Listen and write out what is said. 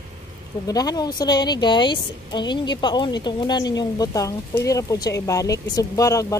Kung ganahan mo sulay ani guys, ang inyong gipaon itong una ninyong butang, pwede ra pod siya ibalik, isugba ra.